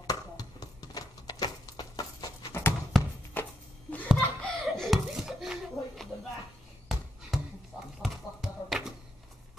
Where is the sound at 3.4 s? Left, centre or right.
Left.